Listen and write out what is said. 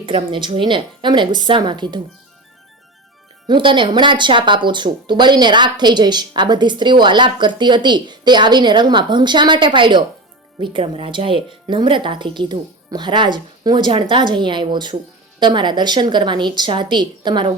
વિક્રમને જોઈને એમણે ગુસ્સામાં કીધું, હું તને હમણાં જ શાપ આપું છું, તું બળીને રાખ થઈ જઈશ. આ બધી સ્ત્રીઓ આલાપ કરતી હતી, તે આવીને રંગમાં ભંગ શા માટે પાડ્યો? વિક્રમ રાજાએ નમ્રતાથી કીધું, મહારાજ, હું અજાણતા જ અહીંયા આવ્યો છું. તમારા દર્શન કરવાની ઈચ્છા હતી. તમારો